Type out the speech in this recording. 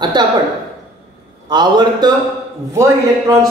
आता आपण आवर्त व इलेक्ट्रॉन.